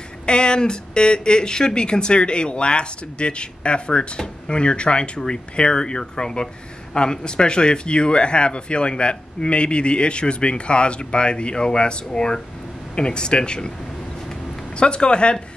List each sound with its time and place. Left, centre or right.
0.3 s speech: left
14.8 s speech: left